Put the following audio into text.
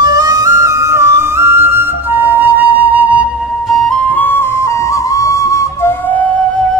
(no speech)